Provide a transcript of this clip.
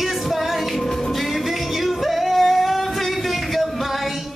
Is fine, giving you everything of mine.